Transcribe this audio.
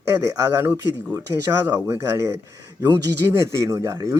ဧည့်သည်အာဂန္တုဖြစ်သည်ကိုထင်ရှားစွာဝန်ခံလျက်ယုံကြည်ခြင်းဖြင့်သေလွန်ကြတယ်။